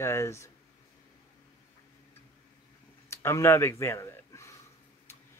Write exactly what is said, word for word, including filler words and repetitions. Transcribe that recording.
Because I'm not a big fan of it.